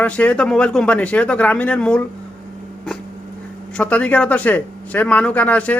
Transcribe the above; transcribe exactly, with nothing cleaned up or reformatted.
সে তো mobile company, সে তো গ্রামীণের মূল স্বত্বাধিকার তো সে সে মানুক আনা সে।